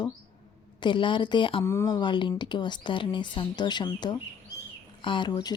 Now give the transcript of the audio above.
తెల్లారితే అమ్మమ్మ వాళ్ళ ఇంటికి వస్తారనే సంతోషంతో ఆ రోజు.